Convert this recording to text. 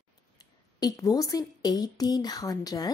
It was in 1800.